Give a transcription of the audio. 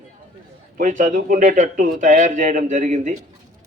పోయి చదువుకునేటట్టు తయారు చేయడం జరిగింది.